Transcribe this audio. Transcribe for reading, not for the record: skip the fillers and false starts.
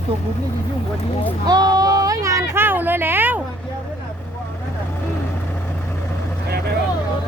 ตกหลุมนี่จะยุ่งกว่านี้ โอ้ยงานเข้าเลยแล้ว เดียวนั่นน่ะตัวนั่นน่ะ